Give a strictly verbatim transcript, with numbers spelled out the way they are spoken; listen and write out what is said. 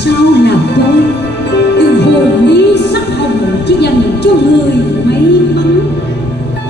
Sao là tôi từ hồ nghi sắc hồng chỉ dành cho người may mắn.